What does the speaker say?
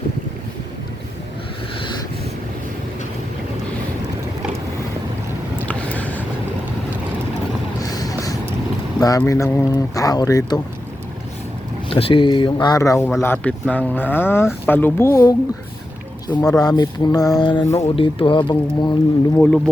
Dami ng tao rito. Kasi yung araw malapit ng palubog. So marami pong nanonood dito habang lumulubog.